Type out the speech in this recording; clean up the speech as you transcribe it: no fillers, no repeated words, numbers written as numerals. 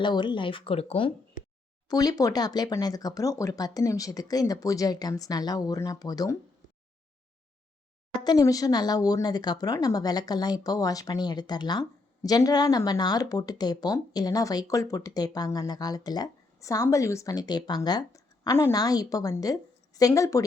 ஒரு லைஃப் கொடுக்கும். புளி போட்டு அப்ளை பண்ணதுக்கப்புறம் ஒரு 10 நிமிஷத்துக்கு இந்த பூஜை ஐட்டம்ஸ் நல்லா ஊறினா போதும். 10 நிமிஷம் நல்லா ஊறினதுக்கப்புறம் நம்ம விளக்கெல்லாம் இப்போ வாஷ் பண்ணி எடுத்துடலாம். ஜென்ரலாக நம்ம நார் போட்டு தேய்ப்போம், இல்லைனா வைக்கோல் போட்டு தேய்ப்பாங்க. அந்த காலத்தில் சாம்பல் யூஸ் பண்ணி தேய்ப்பாங்க. ஆனால் நான் இப்போ வந்து செங்கல் பொடி.